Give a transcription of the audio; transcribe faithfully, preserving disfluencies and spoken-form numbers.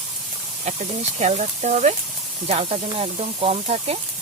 একটা জিনিস খেয়াল রাখতে হবে, জালটা যেন একদম কম থাকে।